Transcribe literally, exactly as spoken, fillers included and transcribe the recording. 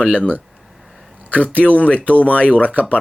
അല്ലെന്ന് കൃത്യവും വ്യക്തവുമായി ഉറക്കെ.